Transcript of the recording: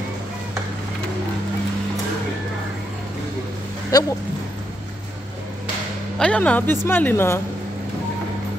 Ewo. Oya na, be smiling now.